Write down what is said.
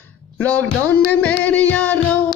Lockdown में मेरे यारों।